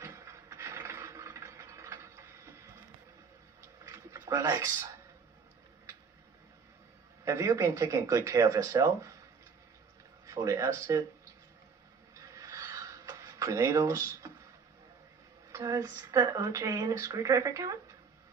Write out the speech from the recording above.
Relax. Have you been taking good care of yourself? Folic acid, prenatals? Does the OJ in a screwdriver count?